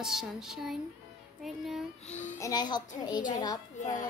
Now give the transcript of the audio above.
Sunshine right now, and I helped her age it up for a